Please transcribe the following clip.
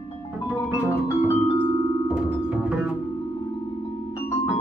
(no speech)